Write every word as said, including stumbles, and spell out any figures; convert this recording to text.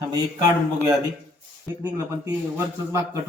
थांबा, एक काढून बघूया आधी. एक निघलं, पण ती वरचंच भाग कट.